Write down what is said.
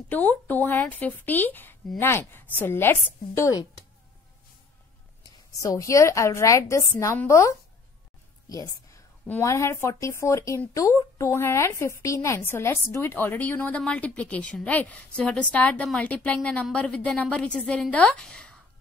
To 259. So let's do it. So here I'll write this number. Yes, 144 into 259. So let's do it. Already you know the multiplication, right? So you have to start the multiplying the number with the number which is there in the